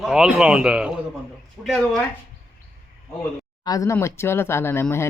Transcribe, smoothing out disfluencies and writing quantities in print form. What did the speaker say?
All-rounder. कुठल्या? आज ना मच्छीवालाच आला नाही मग.